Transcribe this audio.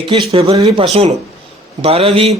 21 फेब्रुवारीपासून 12वी.